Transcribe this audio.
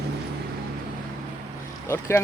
รถเครื่อง